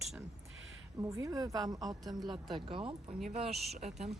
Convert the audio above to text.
Mówimy Wam o tym dlatego, ponieważ ten